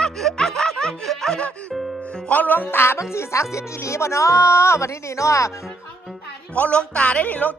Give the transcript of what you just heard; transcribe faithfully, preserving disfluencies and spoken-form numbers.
ของหลวงตามันสีศักดิ์สิทธิ์อีหลีบ่เนาะวันนี้นี่เนาะ ของหลวงตาได้นี่หลวง